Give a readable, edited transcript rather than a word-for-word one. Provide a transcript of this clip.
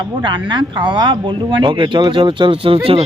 রান্না খাওয়া বল্টু। ওকে, চলো চলো চলো চলো চলো।